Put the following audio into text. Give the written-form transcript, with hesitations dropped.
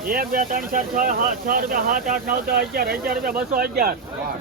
1, 2, 3, 4, 6, 6 રૂપિયા, 7, 8, 9, 10, 11, 11 રૂપિયા, 211.